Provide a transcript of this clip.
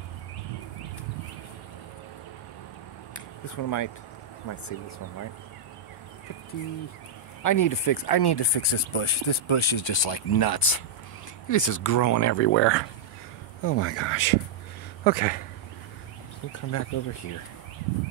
This one might save this one, right? 50. I need to fix this bush. This bush is just like nuts. This is growing everywhere. Oh my gosh. Okay. We'll come back over here.